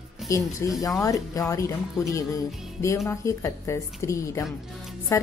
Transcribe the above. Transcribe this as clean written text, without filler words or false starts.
என்று யார் யாரிடம் கூறியது? தேவனாகிய கர்த்தர் ஸ்திரீயிடம்.